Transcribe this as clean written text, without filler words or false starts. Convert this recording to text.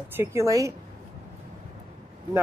Articulate. No.